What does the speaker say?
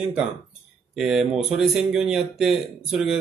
年間、もうそれ専業にやって、それが